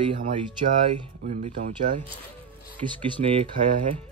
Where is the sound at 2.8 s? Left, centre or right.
Centre.